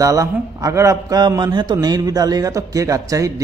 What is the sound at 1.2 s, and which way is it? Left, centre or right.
A man's voice, right.